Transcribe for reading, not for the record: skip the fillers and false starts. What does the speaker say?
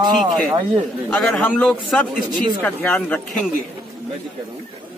ठीक है। अगर हम लोग सब इस चीज का ध्यान रखेंगे।